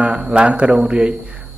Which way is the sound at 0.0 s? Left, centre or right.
Right.